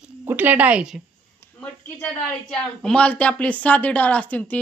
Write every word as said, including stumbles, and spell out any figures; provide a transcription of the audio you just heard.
कुठल्या डाळीची? मटकीच्या डाळीची आमटी. मला ते आपली साधी डाळ असते ना ती.